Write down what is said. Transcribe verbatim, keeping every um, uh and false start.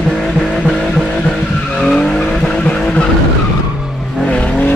(no speech)